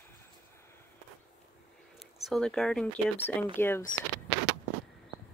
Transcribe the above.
So the garden gives and gives.